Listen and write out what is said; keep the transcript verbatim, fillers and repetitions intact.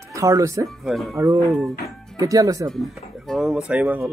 থাৰ লৈছে? হয় হয়। আৰু কেতিয়া লৈছে আপুনি? এখন মই চাৰি মাহ হ'ল।